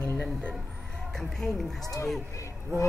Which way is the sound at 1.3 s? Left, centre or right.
Centre.